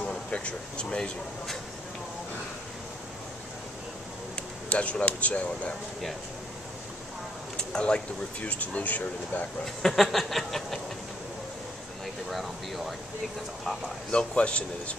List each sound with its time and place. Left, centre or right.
0.0 s speech: left
4.6 s speech: left
7.5 s speech: centre; by 9.5 s left
9.8 s a sound: centre
12.3 s a sound: centre
14.1 s speech: left